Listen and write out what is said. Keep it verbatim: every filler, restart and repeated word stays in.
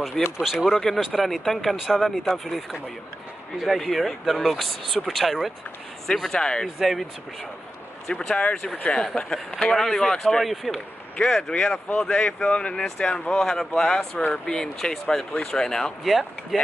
Bien, pues seguro que no estará ni tan cansada ni tan feliz como yo. This guy here that looks super tired. Super tired. Is David Supertramp. Super tired, super tramp. How are you, how are you feeling? Good. We had a full day filming in Istanbul, had a blast. We're being chased by the police right now. Yeah, yeah.